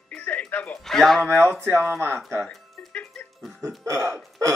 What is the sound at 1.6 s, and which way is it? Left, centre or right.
Speech, right.